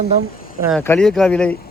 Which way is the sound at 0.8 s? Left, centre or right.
Centre.